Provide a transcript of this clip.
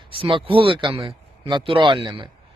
Смаколиками натуральними.